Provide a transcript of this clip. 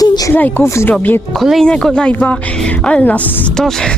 5 lajków zrobię kolejnego live'a, ale na 100.